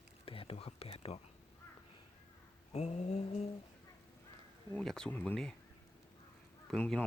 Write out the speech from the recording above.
แปดดอกครับ แปดดอก โอ้ โอ้ อยากซูมให้เบิ่งเด้ เบิ่งพี่น้อง